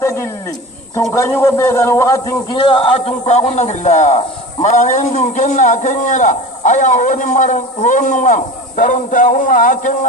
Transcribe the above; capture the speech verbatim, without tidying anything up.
Gilli tunka nyugo be gan wakati kinya atun ka kunna gilla marangen dun kenna kenyera aya honi mar honunga darun ta kunga akenga.